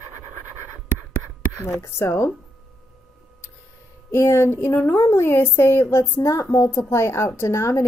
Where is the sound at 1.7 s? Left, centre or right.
Left.